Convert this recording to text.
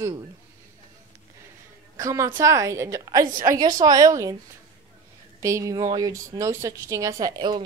Food. Come outside. I just saw an alien. Baby Mario, there's no such thing as an alien.